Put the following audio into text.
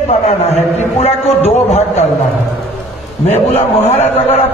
बनाना है, त्रिपुरा को दो भाग करना है। मैं बोला, महाराज, अगर आप